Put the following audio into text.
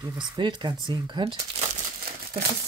Ihr das Bild ganz sehen könnt. Das ist